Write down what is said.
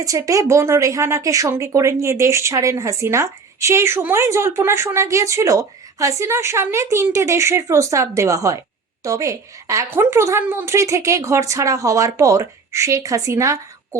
চেপে বোন রেহানাকে সঙ্গে করে নিয়ে দেশ ছাড়েন হাসিনা। সেই সময় জল্পনা শোনা গিয়েছিল হাসিনার সামনে তিনটে দেশের প্রস্তাব দেওয়া হয়। তবে এখন প্রধানমন্ত্রী থেকে ঘরছাড়া হওয়ার পর শেখ হাসিনা।